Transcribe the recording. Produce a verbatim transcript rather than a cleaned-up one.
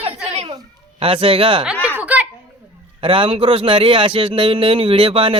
असं आहे का? रामकृष्ण हरी. असेच नवीन नवीन व्हिडिओ पाहण्या.